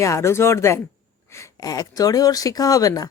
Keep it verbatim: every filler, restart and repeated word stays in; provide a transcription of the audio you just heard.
আরও চড় দেন, এক চড়ে ওর শিখা হবে না।